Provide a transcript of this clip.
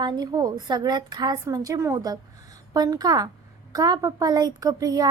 आणि हो, सगळ्यात खास म्हणजे मोदक. पण का का बाप्पाला इतकं प्रिय?